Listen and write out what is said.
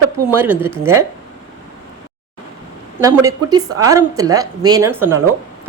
பூ மாதிரி வந்திருக்குங்க. நம்முடைய குட்டீஸ் ஆரம்பத்தில் வேணான்னு சொன்னாலும்.